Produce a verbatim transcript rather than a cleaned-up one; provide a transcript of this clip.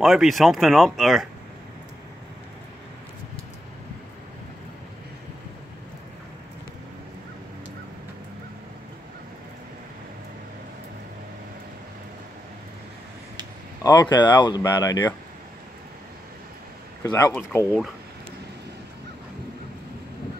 Might be something up there. Okay, that was a bad idea. 'Cause that was cold.